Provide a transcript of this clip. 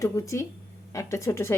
কুচি, একটা ছোটো।